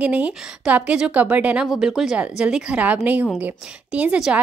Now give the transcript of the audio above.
नहीं तो आपके जो कबर्ड है ना वो बिल्कुल जल्दी ख़राब नहीं होंगे। 3 से 4।